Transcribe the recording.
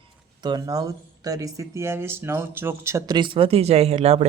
તો 9 તરી 27, 9 ચોક 36 વધી જાય, એટલે આપણે.